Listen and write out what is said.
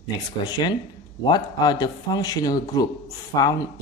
Next question. What are the functional group found